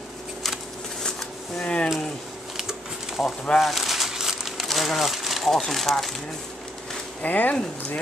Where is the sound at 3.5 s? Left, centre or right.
Centre.